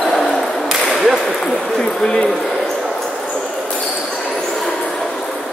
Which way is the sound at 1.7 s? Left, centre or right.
Centre.